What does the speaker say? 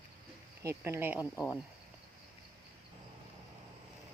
เห็ดมันแลอ่อนๆ